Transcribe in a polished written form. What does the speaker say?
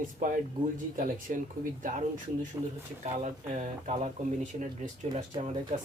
Inspired গুলজি collection, খুবই দারুণ সুন্দর সুন্দর হচ্ছে কালার কম্বিনেশনের ড্রেস চলে আসছে আমাদের কাছে।